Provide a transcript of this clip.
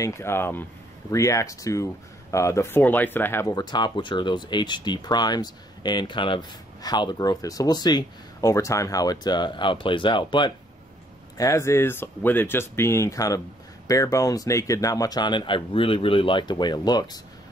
Reacts to the four lights that I have over top, which are those HD primes, and kind of how the growth is. So we'll see over time how it plays out. But as is, with it just being kind of bare bones, naked, not much on it, I really, really like the way it looks.